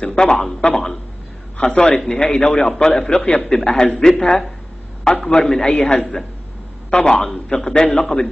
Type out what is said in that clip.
طبعا خسارة نهائي دوري أبطال أفريقيا بتبقى هزتها أكبر من أي هزة. طبعا فقدان لقب.